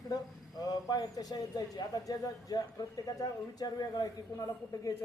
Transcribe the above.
इकडं बाहेरच्या शाळेत जायची. आता ज्या ज्या ज्या प्रत्येकाचा विचार वेगळा आहे की कुणाला कुठं घ्यायचं.